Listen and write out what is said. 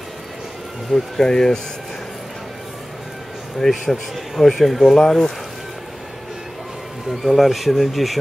Wódka jest 28 dolarów. Za dolar 70.